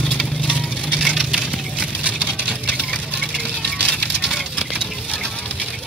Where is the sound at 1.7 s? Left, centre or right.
Right.